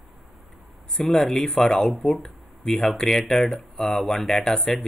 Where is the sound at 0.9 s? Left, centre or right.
Centre.